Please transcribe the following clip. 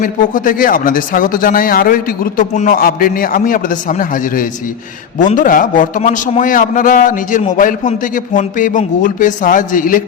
পক্ষ থেকে আপনাদের স্বাগত জানাই। আরও একটি গুরুত্বপূর্ণ আপডেট নিয়ে আমি আপনাদের সামনে হাজির হয়েছি। বন্ধুরা, বর্তমান সময়ে আপনারা নিজের মোবাইল ফোন থেকে ফোনপে এবং গুগল পে সাহায্যে।